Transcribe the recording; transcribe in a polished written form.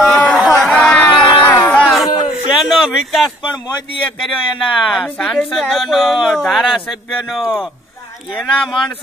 શેનો વિકાસ પણ મોદીએ કર્યો? એના સાંસદોનો, ધારાસભ્યનો, એના માણસો.